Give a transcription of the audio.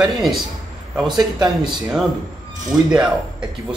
Experiência. Para você que está iniciando, o ideal é que você